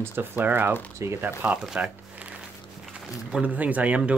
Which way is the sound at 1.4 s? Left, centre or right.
Right.